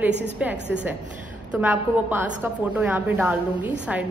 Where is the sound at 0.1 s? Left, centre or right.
Right.